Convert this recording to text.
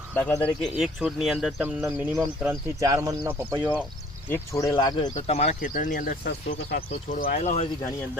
દાખલા તરીકે એક છોડની અંદર તમને મિનિમમ 3થી 4 મણનો પપૈયો એક છોડે લાગે, તો તમારા ખેતરની અંદર 600 કે 700 છોડો આવેલા હોય વીઘાની અંદર.